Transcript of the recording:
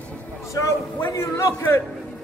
So when you look at